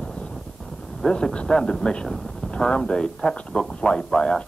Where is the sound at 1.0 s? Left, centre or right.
Centre.